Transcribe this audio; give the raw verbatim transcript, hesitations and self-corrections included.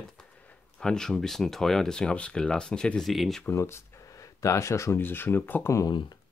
Fand ich schon ein bisschen teuer, deswegen habe ich es gelassen. Ich hätte sie eh nicht benutzt, da ich ja schon diese schöne Pokémon.